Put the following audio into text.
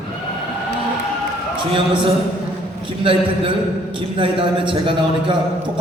중요한 것은 김나희 팬들, 김나희 다음에 제가 나오니까.